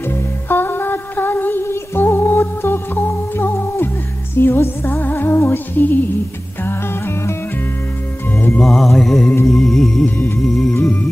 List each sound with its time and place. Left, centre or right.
0.1 s music: left
8.5 s music: centre
10.0 s music: left
10.4 s music: centre
10.8 s music: left